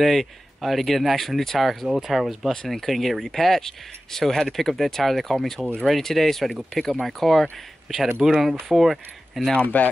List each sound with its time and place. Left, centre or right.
0.0 s speech: centre
1.9 s speech: centre
2.5 s speech: centre
9.6 s speech: left